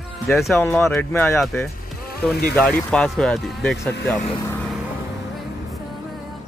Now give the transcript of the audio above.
जैसे उन लोग रेड में आ जाते तो उनकी गाड़ी पास हो जाती, देख सकते हैं आप लोग।